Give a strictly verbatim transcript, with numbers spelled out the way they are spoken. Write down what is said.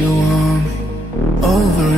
You want me over.